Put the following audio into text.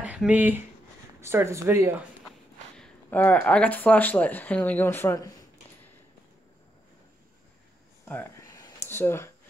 Me start this video. Alright, I got the flashlight. Hang on, let me go in front. Alright, so.